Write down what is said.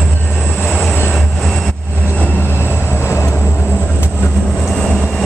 (no speech)